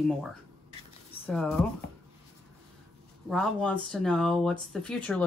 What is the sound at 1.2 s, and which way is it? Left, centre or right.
Speech, centre.